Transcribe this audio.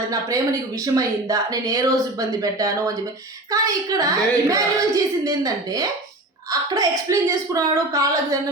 నా ప్రేమ నీకు విషమయిందా? నేను ఏ రోజు ఇబ్బంది పెట్టాను అని చెప్పి. కానీ ఇక్కడ ఇమాన్యుయల్ చేసింది ఏంటంటే అక్కడ ఎక్స్ప్లెయిన్ చేసుకున్నాడు, కాళ్ళకు దండం.